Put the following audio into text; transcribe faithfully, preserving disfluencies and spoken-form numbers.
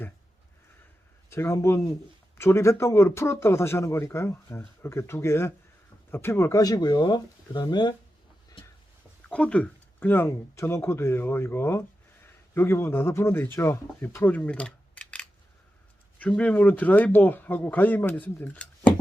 제가 한번 조립했던 거를 풀었다가 다시 하는 거니까요. 예, 이렇게 두 개 다 피복을 까시고요. 그 다음에 코드, 그냥 전원 코드예요. 이거 여기 보면 나사 푸는 데 있죠. 풀어줍니다. 준비물은 드라이버하고 가위만 있으면 됩니다.